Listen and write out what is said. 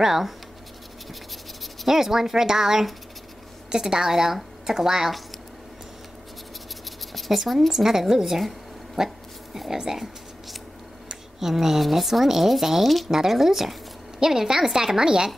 Row. Here's one for $1. Just $1 though. Took a while. This one's another loser. What? That goes there. And then this one is another loser. We haven't even found the stack of money yet.